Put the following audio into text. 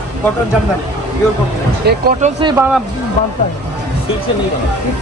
Cotton Jamdani, pure cotton. ये cotton से ही बनता है। सिल्क से नहीं बना।